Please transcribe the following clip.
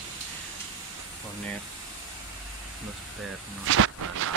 Poner los pernos.